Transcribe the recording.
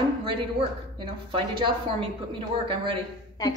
I'm ready to work. You know, find a job for me, put me to work. I'm ready.